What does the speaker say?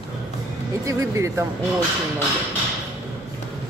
Иди выбери, там очень много.